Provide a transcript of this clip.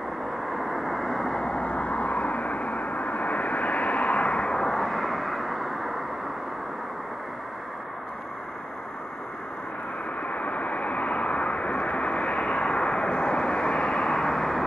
(no speech)